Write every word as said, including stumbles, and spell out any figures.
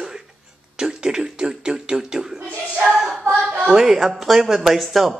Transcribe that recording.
Do, do, do, do, do, do, do. Would you shut the fuck up? Wait, I'm playing with my stump.